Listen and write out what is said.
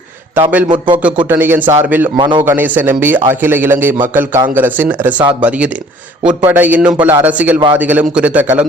தமிழ் முற்போக்கு கூட்டணியின் சார்பில் மனோ கணேசன் எம்பி, அகில இலங்கை மக்கள் காங்கிரசின் ரிசாத் பதியுதீன் உட்பட இன்னும் பல அரசியல்வாதிகளும் குறித்த.